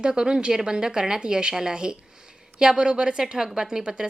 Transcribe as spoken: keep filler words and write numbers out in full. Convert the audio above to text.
करून जेरबंद करण्यात यश आलं आहे. याबरोबरच ठळक बातमीपत्र.